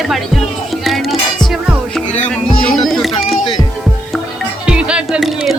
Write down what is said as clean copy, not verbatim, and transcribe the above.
বাড়ির জন্য কিছু সিঙ্গারা নিয়ে যাচ্ছি আমরা। ও সিঙ্গারাটা নিয়ে এলো।